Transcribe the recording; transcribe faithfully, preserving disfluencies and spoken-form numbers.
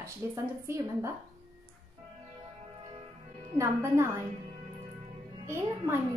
She lives under the sea, remember? Number nine. In my